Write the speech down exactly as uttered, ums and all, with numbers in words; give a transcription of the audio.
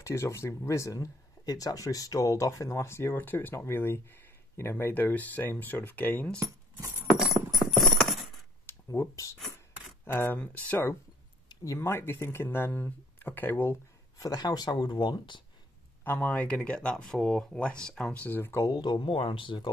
Has obviously risen. It's actually stalled off in the last year or two. It's not really, you know, made those same sort of gains. Whoops. Um, so you might be thinking then, okay, well, for the house I would want, am I gonna get that for less ounces of gold or more ounces of gold?